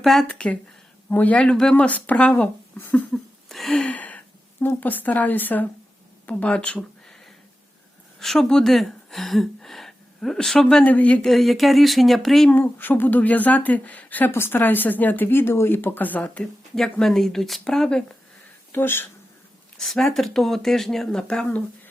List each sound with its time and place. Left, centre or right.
0.0 s speech: centre
0.3 s speech: centre
1.7 s speech: centre
3.1 s a sound: centre
3.8 s gasp: centre
4.6 s speech: left
8.2 s speech: centre
10.8 s speech: centre
11.3 s speech: centre
12.5 s speech: left
16.7 s speech: centre
18.7 s speech: left
19.7 s speech: centre